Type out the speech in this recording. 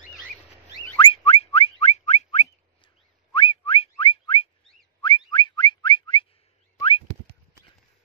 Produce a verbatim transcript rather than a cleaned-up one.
(no speech)